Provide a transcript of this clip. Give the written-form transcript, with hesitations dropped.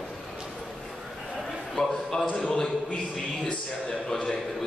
Well, I don't know, like, We Three is certainly a project that